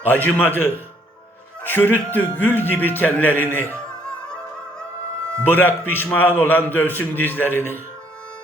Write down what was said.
Acımadı, çürüttü gül gibi tenlerini. Bırak pişman olan dövsün dizlerini.